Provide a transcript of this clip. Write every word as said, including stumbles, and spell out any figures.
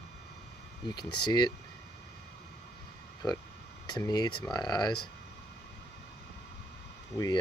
You can see it, but to me, to my eyes, we